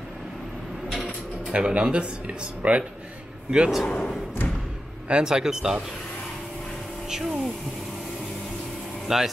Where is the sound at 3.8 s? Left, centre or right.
Left.